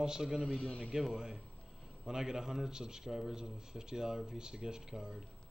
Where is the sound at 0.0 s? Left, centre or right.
Centre.